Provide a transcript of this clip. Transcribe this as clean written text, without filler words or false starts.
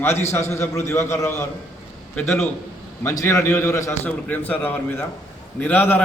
మాజీ శాసనసభ్యులు దివాకర్ రావు గారు, పెద్దలు మంచిర్యాల నియోజకవర్గ శాసనసభ్యులు ప్రేమ్సాగర్ రావు గారి మీద నిరాధార.